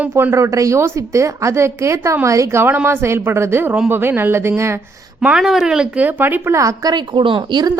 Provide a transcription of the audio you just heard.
போன்றவற்றை யோசித்து அதற்கேற்ற மாதிரி கவனமாக செயல்படுறது ரொம்பவே நல்லதுங்க. மாணவர்களுக்கு படிப்புல அக்கறை கூடும்.